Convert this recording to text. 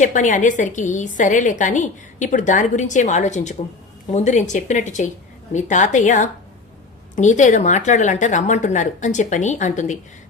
చెప్పని అనేసరికి సరేలే కానీ ఇప్పుడు దాని గురించి ఏం ఆలోచించుకు, ముందు నేను చెప్పినట్టు చెయ్యి, మీ తాతయ్య నీతో ఏదో మాట్లాడాలంటే రమ్మంటున్నారు అని చెప్పని అంటుంది.